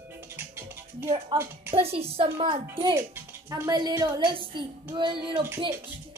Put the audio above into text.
You're a pussy, suck my dick. I'm a little lusty. You're a little bitch.